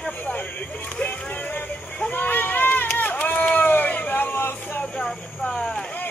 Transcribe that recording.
Come on! Oh, you got a little sugar fun.